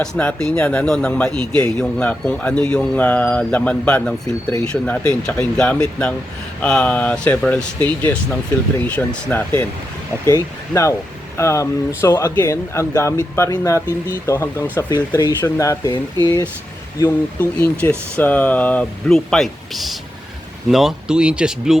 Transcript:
Natin yan ano ng maigi yung kung ano yung laman ba ng filtration natin tsaka yung gamit ng several stages ng filtrations natin. Okay? Now, so again, ang gamit pa rin natin dito hanggang sa filtration natin is yung 2 inches blue pipes, no? 2 inches blue.